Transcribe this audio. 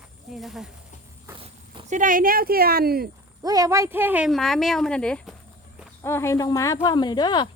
นี่นะคะ สิได้แนวที่อันเอ้ยเอาไว้เทให้หมาแมวมันน่ะเด้ เออให้น้องหมาพ่อมันเด้อ